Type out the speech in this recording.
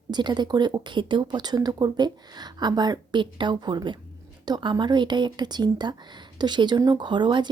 যেটাতে করে ও খেতেও পছন্দ করবে, আবার পেটটাও ভরবে। তো আমারও এটাই একটা চিন্তা। তো সেজন্য ঘরোয়া যে।